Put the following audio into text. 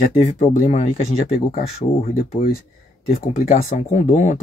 Já teve problema aí que a gente já pegou o cachorro e depois teve complicação com o dono.